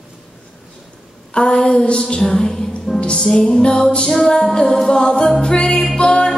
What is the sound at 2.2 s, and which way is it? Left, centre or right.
Music, centre.